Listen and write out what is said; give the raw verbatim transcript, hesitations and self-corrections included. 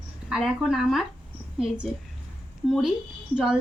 আর এখন আমার এই যে মুড়ি জল।